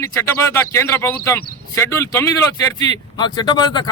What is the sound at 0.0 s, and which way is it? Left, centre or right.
A man's voice, centre.